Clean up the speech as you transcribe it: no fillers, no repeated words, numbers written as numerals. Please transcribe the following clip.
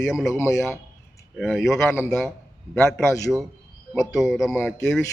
M ಲಘುಮಯ್ಯ, Yogananda, ಬ್ಯಾಟ್ರಾಜು ಮತ್ತು ನಮ್ಮ KV.